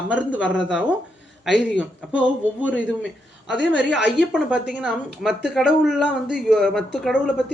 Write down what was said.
அமர்ந்து வர்றதாகவும் ஐதீகம். அப்போது ஒவ்வொரு இதுவுமே அதே மாதிரி ஐயப்பனை பார்த்தீங்கன்னா மற்ற கடவுள்லாம் வந்து மற்ற கடவுளை பற்றி.